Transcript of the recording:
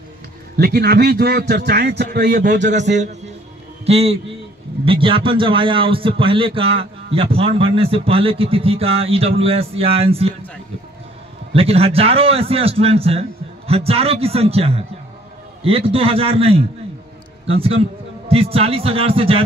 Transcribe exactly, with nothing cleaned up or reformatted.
लेकिन अभी जो चर्चाएं चल रही है बहुत जगह से कि विज्ञापन जब आया उससे पहले का या फॉर्म भरने से पहले की तिथि का E W S या N C L चाहिए, लेकिन हजारों ऐसे स्टूडेंट्स हैं, हजारों की संख्या है, एक दो हजार नहीं, कम से कम तीस चालीस हजार से ज्यादा।